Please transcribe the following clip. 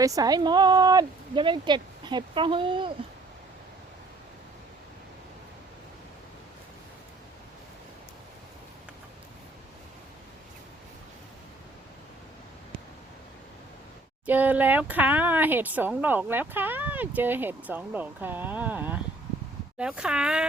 ไปใส่หมดจะไปเก็บเห็ดก็ฮือ เจอแล้วค่ะ เห็ดสองดอกแล้วค่ะ เจอเห็ดสองดอกค่ะ แล้วค่ะ